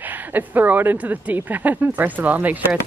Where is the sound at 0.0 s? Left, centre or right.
Right.